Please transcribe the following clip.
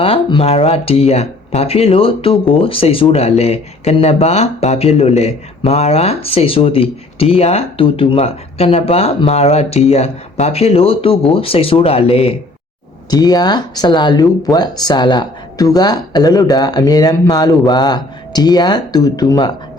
Marah dia. ဘာဖြစ်လို့သူ့ကိုစိတ်ဆိုးတာလဲ။ Kenapa ဘာဖြစ်လို့လဲ။ Marah စိတ်ဆိုးသည်။ Dia သူသူမ။ Kenapa marah dia? ဘာဖြစ်လို့သူ့ကိုစိတ်ဆိုးတာလဲ။ Dia selalu buat salah. သူကအလုပ်လုပ်တာအမြဲတမ်းမှားလို့ပါ။ Dia သူသူမ။